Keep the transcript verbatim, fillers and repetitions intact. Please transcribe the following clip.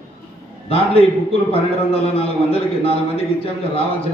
దాంట్లో ఈ బుక్కులు పన్నెండు వందల నాలుగు వందలకి నాలుగు మందికి ఇచ్చాము. రావాల్సిన.